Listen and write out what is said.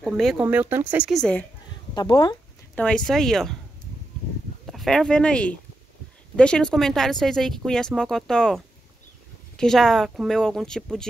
Comer o tanto que vocês quiserem, tá bom? Então é isso aí, ó. Tá fervendo aí. Deixem nos comentários vocês aí que conhecem mocotó, que já comeu algum tipo de